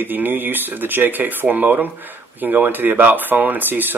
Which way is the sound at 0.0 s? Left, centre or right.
Right.